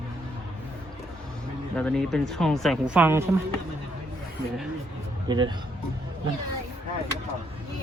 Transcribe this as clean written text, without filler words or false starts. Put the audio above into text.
แล้วตอนนี้เป็นช่องใส่หูฟังใช่ไหม เดี๋ยวเดี๋ยวเดี๋ยว